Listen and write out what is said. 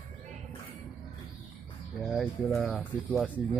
Ya, itulah situasinya.